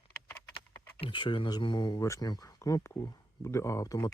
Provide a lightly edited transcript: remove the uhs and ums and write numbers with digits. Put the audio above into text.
Якщо я нажму верхню кнопку, буде автоматично.